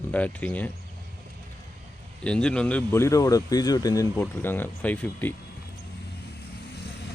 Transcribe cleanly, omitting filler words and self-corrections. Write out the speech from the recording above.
பேட்ரிங்க. Engine வந்து பொலிரோவோட பீஜோட் engine போட்டிருக்காங்க, 550.